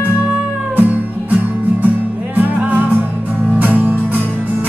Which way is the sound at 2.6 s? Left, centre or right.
Right.